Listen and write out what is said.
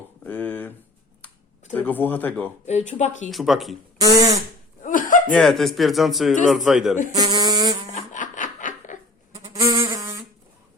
Tego włochatego. Czubaki. Czubaki. Nie, to jest pierdzący Lord Vader.